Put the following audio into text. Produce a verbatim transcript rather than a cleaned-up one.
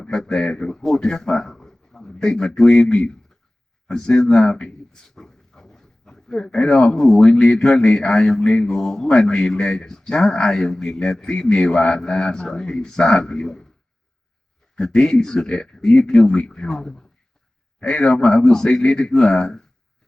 ပတ်သက်လို့ကိုယ့်ထက်မှာသိမတွေးမိမစဉ်းစားမိအဲ့တော့အခုဝင်လေထွက်လေအာရုံလေးကိုမှတ်နေလဲခြားအာရုံတွေလည်းသိနေပါလားဆိုပြီးစပြီးတော့သတိဆိုတဲ့သတိပြုမိအဲ့တော့မှအခုစိတ်လေးတစ်ခုဟာ။